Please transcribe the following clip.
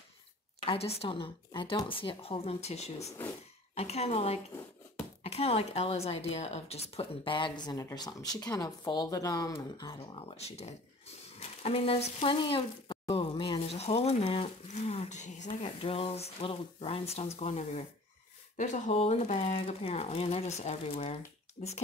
I just don't know. I don't see it holding tissues. I kind of like Ella's idea of just putting bags in it or something. She kind of folded them, and I don't know what she did. I mean, there's plenty of, oh man, there's a hole in that. Oh jeez, I got drills, little rhinestones going everywhere. There's a hole in the bag apparently, and they're just everywhere. This